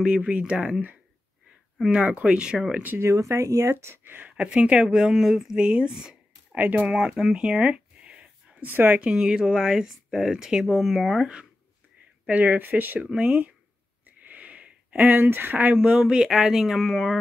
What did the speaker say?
Be redone. I'm not quite sure what to do with that yet. I think I will move these. I don't want them here, so I can utilize the table more, better efficiently. And I will be adding a more